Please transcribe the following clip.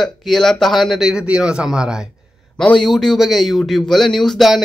කියලාත් අහන්නට ඉඩ තියෙනවා සමහර අය. මම YouTube එකෙන් YouTube වල නිවුස් දාන්න.